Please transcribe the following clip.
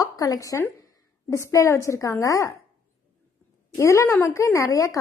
Collection டிஸ்பிளேல வச்சுருக்காங்க. இதில் நமக்கு நிறைய.